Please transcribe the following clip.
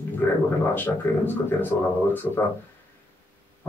Gregorja Lačna, s katerim sva bila na vrh sveta.